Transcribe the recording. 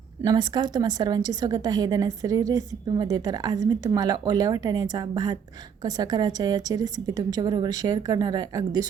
नमस्कार, तुम्हा सर्वांचे स्वागत आहे धनश्री रेसिपीमध्ये. तर आज मी तुम्हाला ओल्या वाटाण्याचा भात कसा करायचा याची रेसिपी तुमच्याबरोबर शेअर करणार आहे. अगदी.